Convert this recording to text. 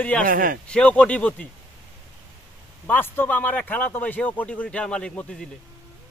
আসছে, সেও কোটিপতি। বাস্তব আমার এক খালাতো ভাই, সেও কোটি কোটি টাকার মালিক মতিঝিলে।